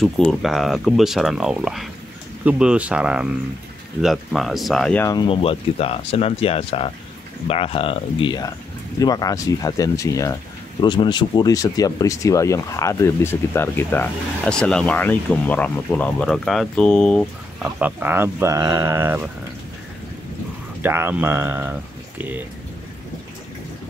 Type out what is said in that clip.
Syukur kebesaran Allah, kebesaran Zat Maha Esa yang membuat kita senantiasa bahagia. Terima kasih atensinya. Terus mensyukuri setiap peristiwa yang hadir di sekitar kita. Assalamualaikum warahmatullahi wabarakatuh. Apa kabar? Damang. Oke.